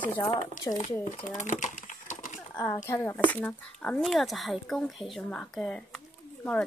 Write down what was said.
紹咗最中意嘅卡通人物先啦。咁呢個就係宮崎駿畫嘅。魔女。